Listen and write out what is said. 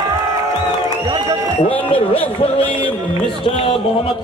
Well, the referee, Mr. Muhammad.